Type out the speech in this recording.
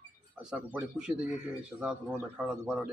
اڄ ساکوں بڑی خوشی تھئی ہے کہ شہزاد پہلوان دا کھاڑا دوبارہ۔